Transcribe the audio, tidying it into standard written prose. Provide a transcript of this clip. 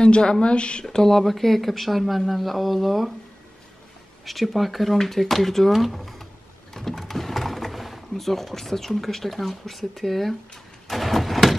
اینجا ئەمەش دۆڵابەکەیە کە پیشانمانان لە ئەوەڵەوە شتی پاکەرەوەم تێکردووە. زۆر قورسە چونکە شتەکان قورسە تێیە.